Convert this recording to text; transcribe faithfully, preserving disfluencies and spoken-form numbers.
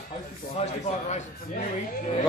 Poster bike racing from Newey.